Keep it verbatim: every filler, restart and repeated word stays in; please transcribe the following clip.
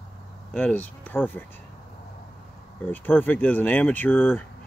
That is perfect. Or as perfect as an amateur.